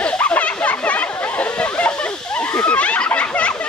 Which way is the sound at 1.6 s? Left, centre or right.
Left.